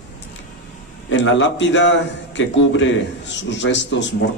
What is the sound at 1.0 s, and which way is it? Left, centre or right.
A man's voice, left.